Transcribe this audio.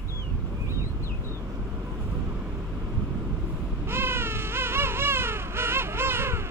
(no speech)